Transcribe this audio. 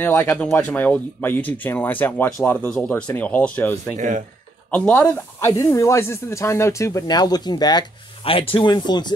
Like I've been watching my YouTube channel, and I sat and watched a lot of those old Arsenio Hall shows, thinking a lot of, I didn't realize this at the time though too, but now looking back, I had two influences.